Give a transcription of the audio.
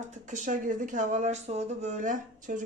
Artık kışa girdik, havalar soğudu böyle. Çocuk.